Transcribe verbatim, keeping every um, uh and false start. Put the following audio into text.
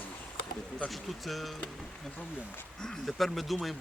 Так що тут е, не проблема. Тепер ми думаємо.